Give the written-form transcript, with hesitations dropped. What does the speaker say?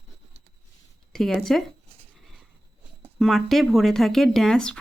ঠিক আছে। মাঠে ভরে থাকে ড্যাশ।